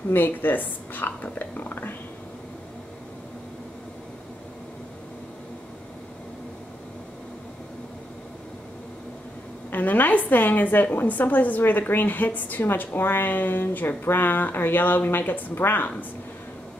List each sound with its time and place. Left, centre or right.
0.1 s speech: left
9.7 s speech: left
12.6 s speech: left